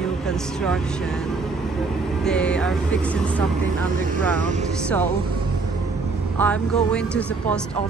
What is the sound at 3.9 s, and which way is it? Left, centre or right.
Speech, right.